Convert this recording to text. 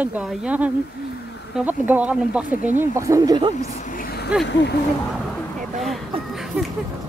Lagayan. Dapat nagawa ka ng box na ganyan, box ng gloves. Ito.